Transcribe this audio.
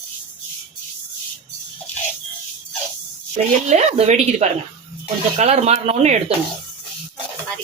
இந்த எள்ளு இந்த வெடிக்குது பாருங்கள், கொஞ்சம் கலர் மாறினோன்னு எடுத்துடணும்.